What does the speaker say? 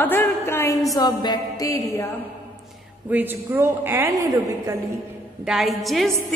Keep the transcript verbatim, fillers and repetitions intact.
Other kinds of bacteria which grow anaerobically digest.